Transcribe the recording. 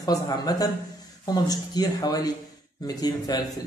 نحفظها عامة، هما مش كتير، حوالي 200 فعل في.